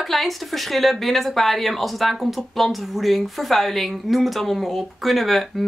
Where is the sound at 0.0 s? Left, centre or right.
Centre.